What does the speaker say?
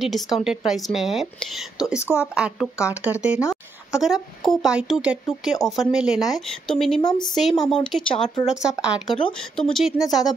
Discounted price में है, तो इसको आप add to cart कर देना। अगर आपको by 2 get 2 के ऑफर में लेना है तो minimum same amount के 4 प्रोडक्ट्स आप ऐड कर लो। तो मुझे इतना ज़्यादा।